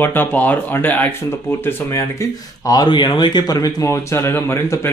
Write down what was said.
Top 6 అంటే action పూర్తి సమయానికి 6.80కే పరిమితం అవ్వచ్చా లేదా మరింత.